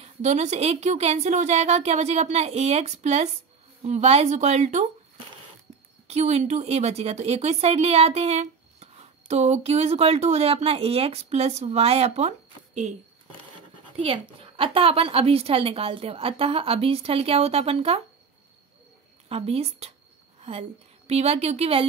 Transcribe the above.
दोनों से एक क्यू कैंसिल हो जाएगा, क्या बचेगा अपना a x plus y is equal to q into a बचेगा। तो ए को इस साइड ले आते हैं, तो Q is equal to हो जाएगा अपना a x plus y upon a, ठीक है। अतः अपन अभीष्ट हल निकालते हैं। अतः अभीष्ट हल क्या होता है अपन का, अभीष्ट हल P by Q की वैल्यू।